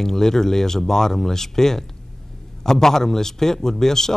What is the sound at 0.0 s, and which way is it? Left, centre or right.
Speech, centre.